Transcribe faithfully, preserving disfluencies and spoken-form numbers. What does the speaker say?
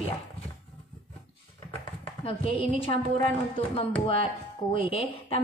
Oke, ini campuran untuk membuat kue. Oke,